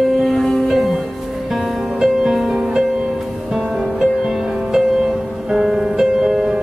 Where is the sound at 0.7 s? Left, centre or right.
Centre.